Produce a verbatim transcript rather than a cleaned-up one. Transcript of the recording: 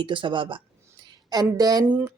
Dito sa baba. And then,